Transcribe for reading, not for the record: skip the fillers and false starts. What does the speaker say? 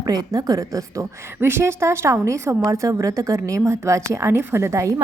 प्रयत्न करत असतो. विशेषतः श्रावणी सोमवारचं व्रत करणे महत्त्वाचे आणि फलदायी.